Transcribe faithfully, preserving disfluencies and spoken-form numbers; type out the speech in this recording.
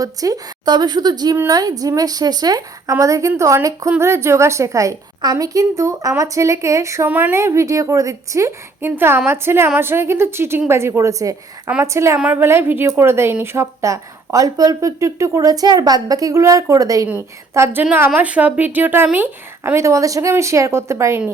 করছি। তবে শুধু জিম নয়, জিমের শেষে আমাদের কিন্তু অনেকক্ষণ ধরে যোগা শেখায়। আমি কিন্তু আমার ছেলেকে সমানে ভিডিও করে দিচ্ছি, কিন্তু আমার ছেলে আমার সঙ্গে কিন্তু চিটিংবাজি করেছে। আমার ছেলে আমার বেলায় ভিডিও করে দেয়নি সবটা, অল্প অল্প একটু একটু করেছে আর বাদবাকিগুলো আর করে দেয়নি। তার জন্য আমার সব ভিডিওটা আমি আমি তোমাদের সঙ্গে আমি শেয়ার করতে পারিনি।